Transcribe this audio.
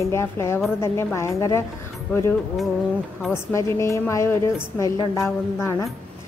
അതിന്റെ ആ ഫ്ലേവർ തന്നെ ഭയങ്കര ഒരു അവസ്മരണീയമായ ഒരു സ്മെല്ലുണ്ടാകുന്നതാണ്.